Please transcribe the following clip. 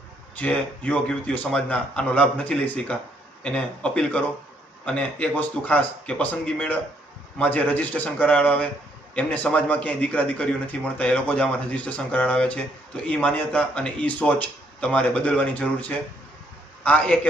જે યુવક યુવતીઓ સમાજના આનો લાભ નથી લઈ શક્યા એને અપીલ કરો. અને એક વસ્તુ ખાસ કે પસંદગી મેળામાં જે રજિસ્ટ્રેશન કરાવડાવે એમને સમાજમાં ક્યાંય દીકરા દીકરીઓ નથી મળતા, એ લોકો જ આમાં રજિસ્ટ્રેશન કરાવડાવે છે. તો એ માન્યતા અને એ સોચ તમારે બદલવાની જરૂર છે. આ એક.